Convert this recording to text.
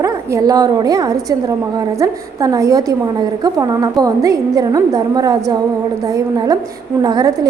எல்லாரோடையும் ஹரிச்சந்திர மகாராஜன் தன் அயோத்தி மாநகருக்கு போனான். அப்போ வந்து இந்திரனும் தர்மராஜாவோட தயவுனாலும் உன் நகரத்தில்.